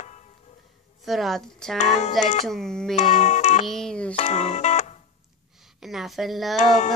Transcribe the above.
For all the times that you made me feel strong. And I fell in love.